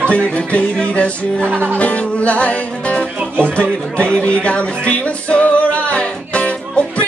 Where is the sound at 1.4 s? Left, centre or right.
Right.